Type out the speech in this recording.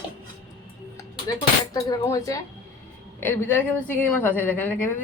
দেখুন একটা কীরকম হয়েছে। এর ভিতরে কিন্তু চিংড়ি মাছ আছে, দেখেন এটা কেটে।